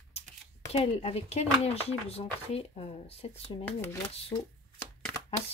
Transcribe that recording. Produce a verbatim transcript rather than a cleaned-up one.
Quelle, avec quelle énergie vous entrez euh, cette semaine, les Verseaux? À